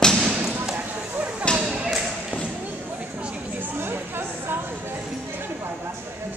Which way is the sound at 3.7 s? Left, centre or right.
Right.